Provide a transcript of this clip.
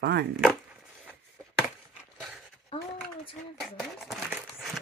Fun. Oh, it's one of those boxes.